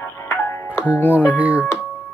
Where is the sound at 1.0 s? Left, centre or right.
Left.